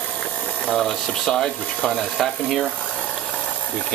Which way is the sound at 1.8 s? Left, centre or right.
Centre.